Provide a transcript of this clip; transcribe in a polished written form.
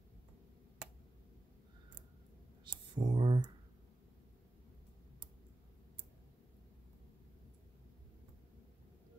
There's 4.